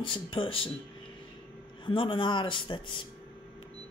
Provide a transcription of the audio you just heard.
Person. I'm not an artist that's